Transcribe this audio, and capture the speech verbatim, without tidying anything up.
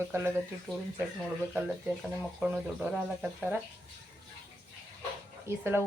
ನೋಡ್ಬೇಕಲ್ಲಗತ್ತಿ, two room set ನೋಡ್ಬೇಕಲ್ಲತ್ತಿ. ಯಾಕಂದ್ರೆ ಮಕ್ಕಳು ದೊಡ್ಡವ್ರು ಆಗ್ಲಕತ್ತಾರ ಈ ಸಲ.